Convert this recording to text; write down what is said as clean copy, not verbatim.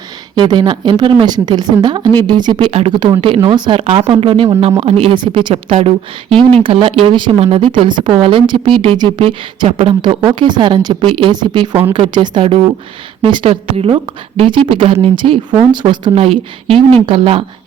ఏదైనా ఇన్ఫర్మేషన్ తెలిసిందా అని డీజీపీ అడుగుతూ ఉంటే, నో సార్, ఆ పనిలోనే ఉన్నాము అని ఏసీపీ చెప్తాడు. ఈవినింగ్ కల్లా ఏ విషయం అన్నది తెలిసిపోవాలి అని చెప్పి డీజీపీ చెప్పడంతో ఓకే సార్ అని చెప్పి ACP phone cut చేస్తాడు. మిస్టర్ త్రిలోక్, డీజీపీ గారి నుంచి ఫోన్స్ వస్తున్నాయి, ఈవినింగ్ కల్లా.